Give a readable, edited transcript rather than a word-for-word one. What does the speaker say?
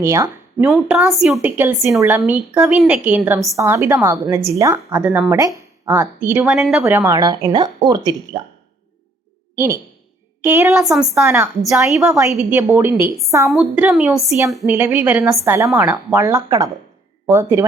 ന്യൂട്രാസ്യൂട്ടിക്കൽസിനുള്ള മികവിന്റെ കേന്ദ്രം സ്ഥാപിതമാകുന്ന ജില്ല അത് നമ്മുടെ തിരുവനന്തപുരമാണ് എന്ന് ഓർത്തിരിക്കുക. ഇനി കേരള സംസ്ഥാന ജൈവ വൈവിധ്യ ബോർഡിന്റെ സമുദ്ര മ്യൂസിയം നിലവിൽ വരുന്ന സ്ഥലമാണ് വള്ളക്കടവ്. അപ്പോൾ